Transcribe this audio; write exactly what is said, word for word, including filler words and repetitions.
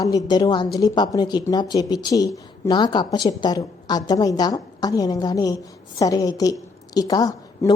వాళ్ళిద్దరూ అంజలి పాపను కిడ్నాప్ చేపించి నాకు అప్ప చెప్తారు, అర్థమైందా అని అనగానే, సరే అయితే ఇక నువ్వు.